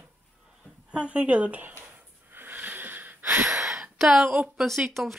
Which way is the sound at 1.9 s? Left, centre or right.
Right.